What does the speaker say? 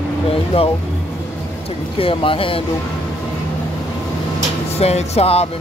And, you know, taking care of my handle. At the same time,